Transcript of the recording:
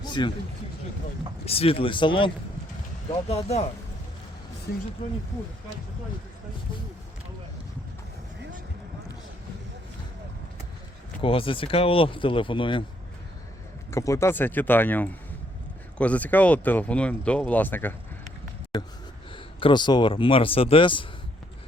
Всім світлий салон. Да. 7 жетонів кузов, 5 жетонів підставі. Кого зацікавило, телефонуємо. Комплектація Титаніум. Кого зацікавило, телефонуємо до власника. Кросовер Mercedes.